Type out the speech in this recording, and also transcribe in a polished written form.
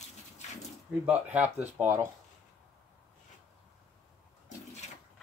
About half this bottle.